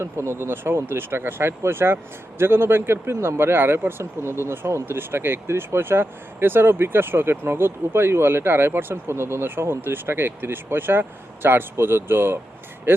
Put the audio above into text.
প্রণোদনা সহ 29 টাকা 60 পয়সা। যে কোনো ব্যাংকের পিন নাম্বারে 2.5% প্রণোদনা সহ 29 টাকা 31 পয়সা। এছাড়াও বিকাশ, রকেট, নগদ, উপায় ওয়ালেটে 2.5% প্রণোদনা সহ 29 টাকা 31 পয়সা চার্জ প্রযোজ্য।